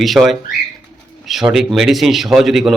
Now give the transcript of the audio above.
বিষয়, সঠিক মেডিসিন সহ যদি কোনো।